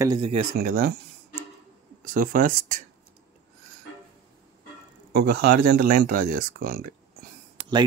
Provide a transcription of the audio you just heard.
Education కదా. So first ఒక horizontal line draw చేసుకోండి. లైట్.